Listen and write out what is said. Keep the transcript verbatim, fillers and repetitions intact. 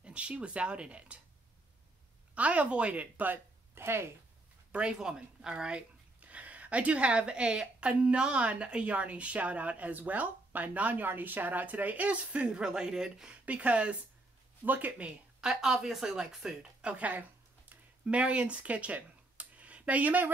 And she was out in it. I avoid it, but hey, brave woman, all right? I do have a, a non-yarny shout out as well. My non-yarny shout out today is food related because look at me. I obviously like food, okay? Marion's Kitchen. Now you may